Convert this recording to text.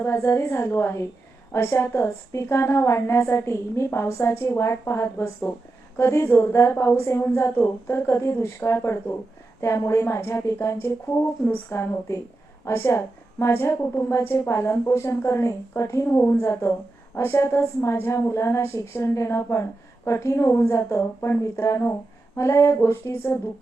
कर्जबाजारी झालो आहे. अशातच पिकांना वाढण्यासाठी मी पावसाची वाट पाहत बसतो. कधी जोरदार पाऊस येऊन जातो तर कधी दुष्काळ पडतो. त्यामुळे माझ्या पिकांचे खूप नुकसान होते. अशात माझ्या कुटुंबाचे पालनपोषण करणे कठीण होऊन जातं. अशातच माझ्या मुलांना शिक्षण देणं पण कठीण होऊन जातं. पण मित्रांनो, मला या गोष्टीचं दुःख.